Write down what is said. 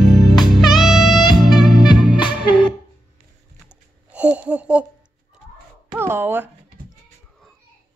Ho ho ho. Oh.